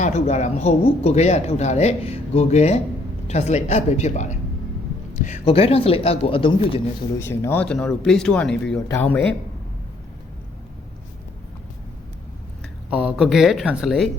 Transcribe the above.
ထုတ်ထားတာမဟုတ်ဘူး။ Google ကထုတ်ထားတဲ့ Google Translate app ပဲဖြစ်ပါတယ်။ Google Translate app ကိုအသုံးပြုခြင်းနဲ့ဆိုလို့ရှိရင်တော့ကျွန်တော်တို့ Play Store ကနေပြီးတော့ down မယ်အော် Google Translate။